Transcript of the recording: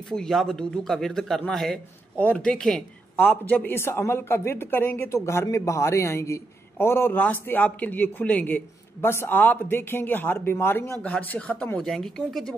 या वदूदू का विर्द करना है। और देखें, आप जब इस अमल का विर्द करेंगे तो घर में बहारें आएंगी और रास्ते आपके लिए खुलेंगे। बस आप देखेंगे हर बीमारियां घर से ख़त्म हो जाएंगी, क्योंकि जब।